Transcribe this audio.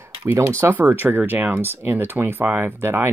We don't suffer trigger jams in the 25 that I